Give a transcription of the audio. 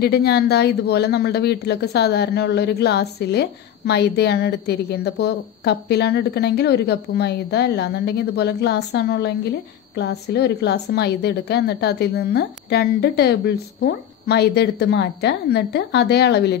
എന്നിട്ട് ഞാൻ ദാ ഇതുപോലെ നമ്മളുടെ വീട്ടിലൊക്കെ സാധാരണ ഉള്ളൊരു ഗ്ലാസ്സിൽ മൈദയാണ് എടുത്തിരിക്കുന്നത്. അപ്പോൾ കപ്പിലാണ് എടുക്കണമെങ്കിൽ ഒരു കപ്പ് മൈദ, അല്ലാന്നുണ്ടെങ്കിൽ ഇതുപോലെ ഗ്ലാസ് ആണുള്ളതെങ്കിൽ ഗ്ലാസ്സിൽ ഒരു ഗ്ലാസ് മൈദ എടുക്കുക. എന്നിട്ട് അതിൽ നിന്ന് 2 ടേബിൾ സ്പൂൺ മൈദ എടുത്ത് മാറ്റുക. എന്നിട്ട് അതേ അളവിൽ